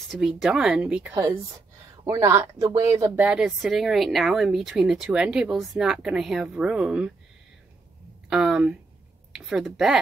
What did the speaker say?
To be done because we're not, the way the bed is sitting right now in between the two end tables, is not going to have room for the bed.